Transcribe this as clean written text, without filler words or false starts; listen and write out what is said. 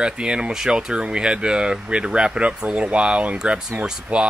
At the animal shelter, and we had to wrap it up for a little while and grab some more supplies.